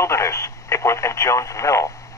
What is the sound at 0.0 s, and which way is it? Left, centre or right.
Speech, left.